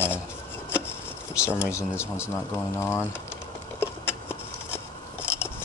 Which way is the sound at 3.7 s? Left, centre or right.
Centre.